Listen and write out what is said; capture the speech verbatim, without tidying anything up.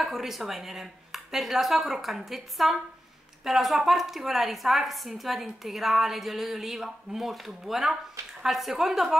Con riso venere, per la sua croccantezza, per la sua particolarità che si sentiva di integrale, di olio d'oliva, molto buona. Al secondo posto.